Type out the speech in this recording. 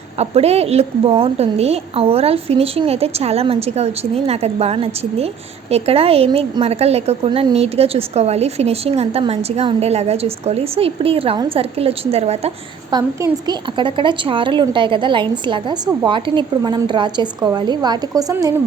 అప్పుడే లుక్ బాగుంటుంది. Overall finishing అయితే చాలా మంచిగా వచ్చింది. నాకు అది బాగా నచ్చింది. ఎక్కడ ఏమీ మరకలు లేకోకుండా నీట్గా చూసుకోవాలి. ఫినిషింగ్ అంతా మంచిగా ఉండేలాగా చూసుకోవాలి. సో ఇప్పుడు ఈ రౌండ్ సర్కిల్ వచ్చిన తర్వాత పంప్కిన్స్కి అక్కడక్కడ చారలు ఉంటాయి కదా లైన్స్ లాగా, సో వాటిని ఇప్పుడు మనం డ్రా చేసుకోవాలి. వాటి కోసం నేను